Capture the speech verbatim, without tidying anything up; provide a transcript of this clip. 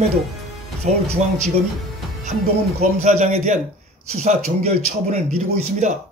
에도 서울중앙지검이 한동훈 검사장에 대한 수사 종결 처분을 미루고 있습니다.